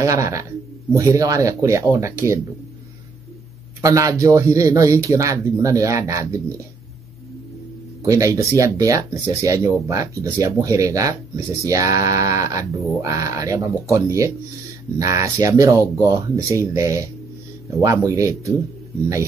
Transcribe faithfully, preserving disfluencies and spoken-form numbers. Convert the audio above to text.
Garara mũhĩrĩga warega kũrĩa ona kĩndũ, ona njohi rĩ, no ĩikio na thimũ na nĩ ya ndathimie. Kwĩna indo cia ndĩa, nĩcio cia nyũmba, indo cia mũhĩrĩga nĩcio cia andũ arĩa mamũkoniĩ, na cia mĩrongo nĩ cia ithe wa mũirĩtu na.